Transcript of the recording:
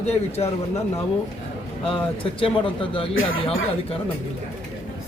ಯಾವುದೇ ವಿಚಾರವನ್ನು ನಾವು ಚರ್ಚೆ ಮಾಡುವಂಥದ್ದಾಗಲಿ, ಅದು ಯಾವುದೇ ಅಧಿಕಾರ ನಮಗಿಲ್ಲ.